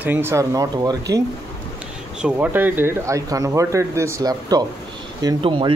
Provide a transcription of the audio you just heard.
Things are not working. So what I did, I converted this laptop into